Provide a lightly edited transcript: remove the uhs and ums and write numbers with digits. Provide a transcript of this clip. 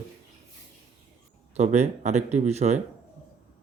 তবে আরেকটি বিষয়।